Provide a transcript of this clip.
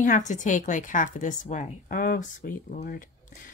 Have to take like half of this away. Oh, sweet Lord.